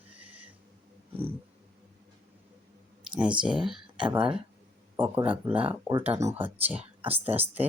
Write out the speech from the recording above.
এই যে এবার পকোড়াগুলা উল্টানো হচ্ছে আস্তে আস্তে।